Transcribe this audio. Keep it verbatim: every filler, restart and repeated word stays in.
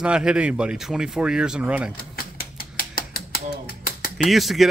Not hit anybody twenty-four years in running. He used to get